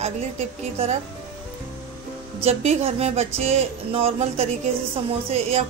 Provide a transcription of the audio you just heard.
अगली टिप की तरफ। जब भी घर में बच्चे नॉर्मल तरीके से समोसे या